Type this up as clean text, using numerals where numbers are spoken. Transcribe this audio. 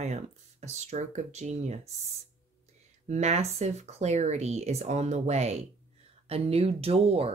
A stroke of genius. Massive clarity is on the way. A new door.